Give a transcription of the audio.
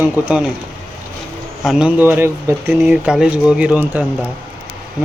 ಕೂತವನೆ. 11:30ಗೆ ಬರ್ತೀನಿ, ಕಾಲೇಜ್ಗೆ ಹೋಗಿರು ಅಂತ ಅಂದ.